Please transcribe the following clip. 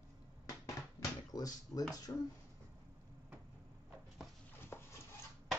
Nicklas Lidstrom.